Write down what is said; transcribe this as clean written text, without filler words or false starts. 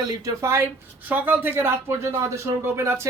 লিফটে 5। সকাল থেকে রাত পর্যন্ত আমাদের শোরুমটা ওপেন আছে।